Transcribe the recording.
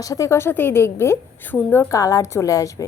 কষাতে কষাতেই দেখবে সুন্দর কালার চলে আসবে।